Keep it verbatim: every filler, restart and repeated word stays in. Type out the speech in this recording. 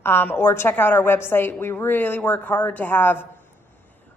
Um, or check out our website. We really work hard to have